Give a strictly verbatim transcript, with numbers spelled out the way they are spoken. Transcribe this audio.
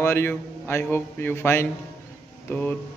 Are you? I hope you fine. तो।